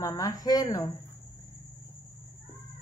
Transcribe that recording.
Mamá Geno.